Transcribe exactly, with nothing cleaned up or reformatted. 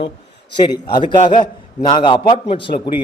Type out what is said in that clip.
சரி, அதுக்காக நாங்கள் அப்பார்ட்மெண்ட்ஸில் குடி.